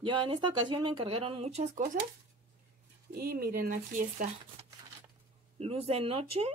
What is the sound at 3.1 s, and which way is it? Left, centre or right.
Speech, right.